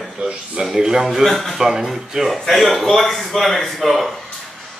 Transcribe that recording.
Да не гледам, тоа не ми треба. Сега и од кола ќе си збориме, ќе си пробам.